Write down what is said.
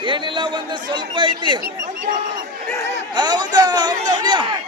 ಏನಿಲ್ಲ, ಒಂದು ಸ್ವಲ್ಪ ಐತಿ. ಹೌದಾ ಹೌದಾ?